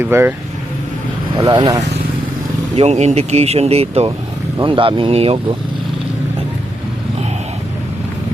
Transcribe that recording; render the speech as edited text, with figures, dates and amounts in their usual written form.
River. Wala na. Yung indication dito, no, ang daming niyog, oh.